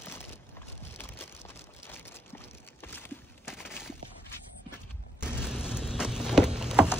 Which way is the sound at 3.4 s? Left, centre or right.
Centre.